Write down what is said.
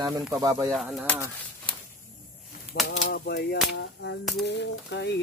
Namin pababayaan na. Babayaan mo kay.